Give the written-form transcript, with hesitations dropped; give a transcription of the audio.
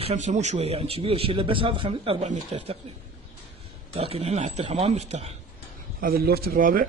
5 مو شوية يعني كبير شله، بس هذا 400 طير تقريبا، لكن إحنا حتى الحمام مرتاح. هذا اللوفت الرابع.